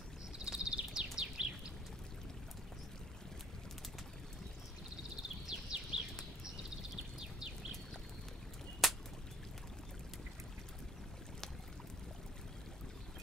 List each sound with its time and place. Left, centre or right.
0.4 s bird: right
5.5 s a sound: right
7.2 s bird: right
8.8 s whip: centre